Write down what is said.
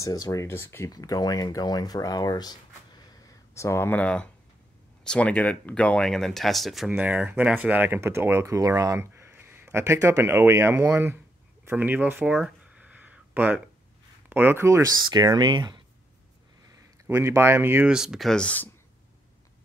Is where you just keep going and going for hours. So I'm gonna just want to get it going and then test it from there. Then after that, I can put the oil cooler on. I picked up an OEM one from an Evo 4, but oil coolers scare me when you buy them used because